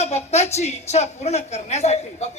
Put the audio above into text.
भक्ताची इच्छा पूर्ण करण्यासाठी.